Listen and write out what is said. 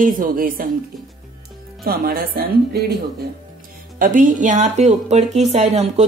हो गई सन की। तो हमारा सन रेडी हो गया। अभी यहाँ पे ऊपर की साइड हमको